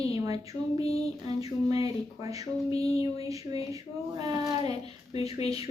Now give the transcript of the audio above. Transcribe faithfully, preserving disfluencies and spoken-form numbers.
Wachumbi, anchumeri kwashumbi, wish wish urare, wish wish.